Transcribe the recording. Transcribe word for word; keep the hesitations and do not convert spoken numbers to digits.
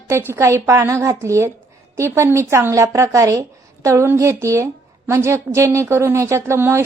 त्याची काही पानं घातली आहेत, ती पण मी चांगल्या प्रकारे तळून घेते, म्हणजे जेणेकरून ह्याच्यातलं मॉइश्चर.